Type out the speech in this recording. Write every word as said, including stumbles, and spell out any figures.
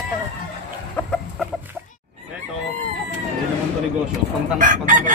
Ito, hindi naman to negosyo. Pantang, pantanggal.